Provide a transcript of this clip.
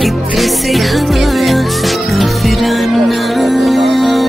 इत्र से हवा काफिराना।